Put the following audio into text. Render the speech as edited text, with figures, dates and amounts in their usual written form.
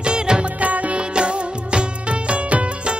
રમકાવી દઉં.